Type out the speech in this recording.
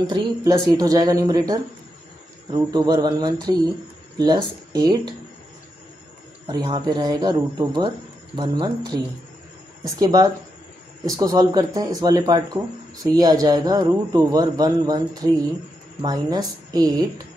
3 plus 8 हो जाएगा numerator, root over 113 plus 8 और यहाँ पे रहेगा रूट ओवर 113। इसके बाद इसको सॉल्व करते हैं इस वाले पार्ट को, सो ये आ जाएगा root over 113 minus 8।